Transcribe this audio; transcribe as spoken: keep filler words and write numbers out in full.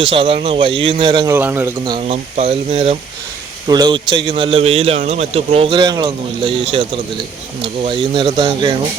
സാധാരണ വൈകുന്നേരങ്ങളിലാണ് എടുക്കുന്നത്. കാരണം പകൽ നേരം ഇവിടെ ഉച്ചയ്ക്ക് നല്ല വെയിലാണ്, മറ്റ് പ്രോഗ്രാമുകളൊന്നുമില്ല ഈ ക്ഷേത്രത്തിൽ. അപ്പോൾ വൈകുന്നേരത്തൊക്കെയാണ്.